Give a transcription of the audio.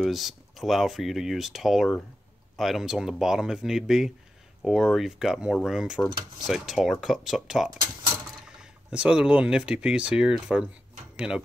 Is allow for you to use taller items on the bottom if need be, or you've got more room for, say, taller cups up top. This other little nifty piece here for, you know,